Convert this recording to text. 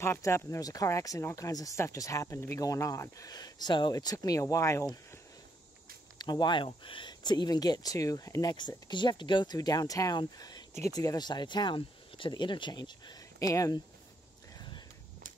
Popped up and there was a car accident, all kinds of stuff just happened to be going on. So it took me a while to even get to an exit, because you have to go through downtown to get to the other side of town, to the interchange. And